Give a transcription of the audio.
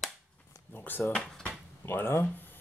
Donc ça, voilà.